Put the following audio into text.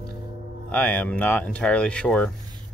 I am not entirely sure.